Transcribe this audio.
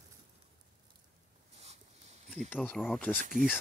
I think those are all just geese.